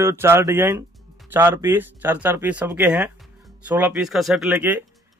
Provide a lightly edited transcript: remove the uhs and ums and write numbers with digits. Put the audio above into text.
4 design, 4 piece, 4-4 piece सबके हैं। 16 piece का सेट लेके।